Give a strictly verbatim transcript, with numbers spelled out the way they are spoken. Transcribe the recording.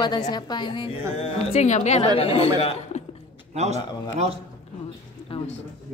Buatan siapa ini? Cing nyobain. Ngaos, ngaos. Ngaos.